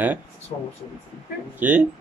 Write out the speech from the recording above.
হ্যাঁ, কি?